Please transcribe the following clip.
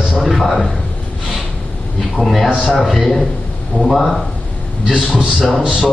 De fábrica. E começa a haver uma discussão sobre.